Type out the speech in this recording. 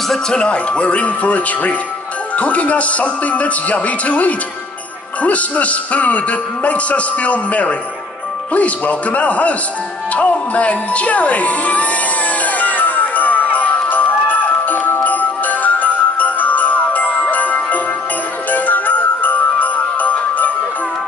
That tonight we're in for a treat, cooking us something that's yummy to eat. Christmas food that makes us feel merry. Please welcome our hosts, Tom and Jerry.